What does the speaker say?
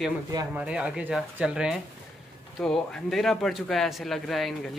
मुतिया हमारे आगे जा चल रहे हैं। तो अंधेरा पड़ चुका है ऐसे लग रहा है इन गली।